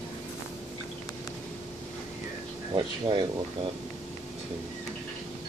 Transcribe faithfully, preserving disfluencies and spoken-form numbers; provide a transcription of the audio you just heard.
What should I look up to?